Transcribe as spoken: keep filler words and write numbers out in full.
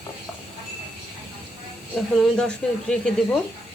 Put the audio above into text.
এখন আমি দশ মিনিট রেখে দেব।